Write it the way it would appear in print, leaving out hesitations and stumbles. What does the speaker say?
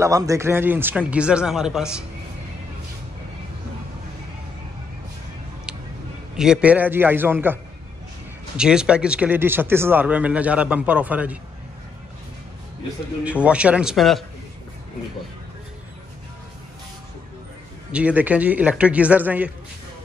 अब हम देख रहे हैं जी इंस्टेंट गीज़र्स हैं हमारे पास। ये पेयर है जी आइजोन का, जेज पैकेज के लिए जी 36,000 रुपये मिलने जा रहा है, बम्पर ऑफर है जी। Washer and spinner जी, ये देखें जी इलेक्ट्रिक गीज़र्स हैं ये।